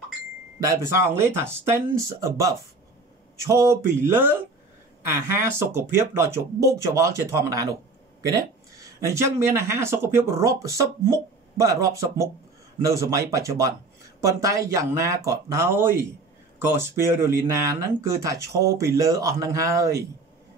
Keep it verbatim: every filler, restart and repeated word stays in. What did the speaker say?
ដែលភាសាអង់គ្លេសថា stands above ឈរពីលើអាហារសុខភាពដ៏ច្បូកច្បល់ជាធម្មតានោះ ឃើញទេ? អញ្ចឹងមានអាហារសុខភាពរាប់សិបមុខ បាទ រាប់សិបមុខនៅសម័យបច្ចុប្បន្ន ប៉ុន្តែយ៉ាងណាក៏ដោយ ក៏ Spirulina ហ្នឹងគឺថាឈរពីលើអស់ហ្នឹងហើយ។